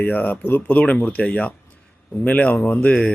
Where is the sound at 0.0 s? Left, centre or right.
Left.